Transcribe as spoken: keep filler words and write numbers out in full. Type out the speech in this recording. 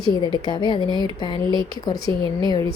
ചെയ്തെടുക്കാവേ. അതിനായി ഒരു പാനിലേക്ക് കുറച്ച് എണ്ണ ഒഴിച്ച്.